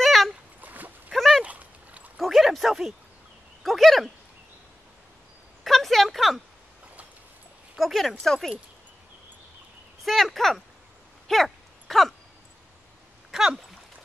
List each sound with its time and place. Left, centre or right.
0.0 s a sound: centre
0.6 s dog: right
1.1 s dog: centre
1.4 s dog: right
2.1 s dog: centre
3.6 s speech: centre
5.6 s speech: centre
7.7 s speech: centre
10.0 s speech: centre
11.2 s a sound: centre